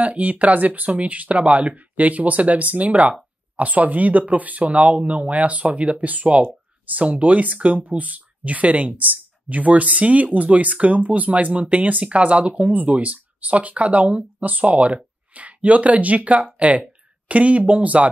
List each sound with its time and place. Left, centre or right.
0.0 s speech: right
12.6 s speech: right